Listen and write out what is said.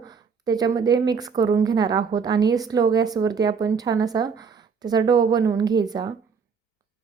त्याच्यामध्ये मिक्स करून घेणार आहोत आणि स्लो गॅसवरती आपण छान असा त्याचा डो बनवून घ्यायचा.